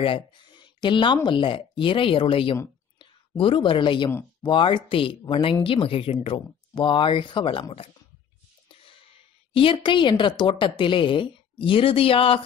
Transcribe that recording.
எல்லாம் வல்ல இறையருளையும் குருவருளையும் வாழ்த்தி வணங்கி மகிழ்கின்றோம். வாழ்க வளமுடன். இயற்கை என்ற தோட்டத்திலே இறுதியாக